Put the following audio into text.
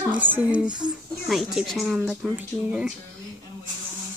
This is my YouTube channel on the computer.